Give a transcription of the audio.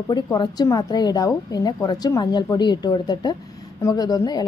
പൊടി കുറച്ച് മാത്രമേ ഇടാവൂ. പിന്നെ കുറച്ച് മഞ്ഞൾപ്പൊടി ഇട്ട് കൊടുത്തിട്ട് നമുക്കിതൊന്ന്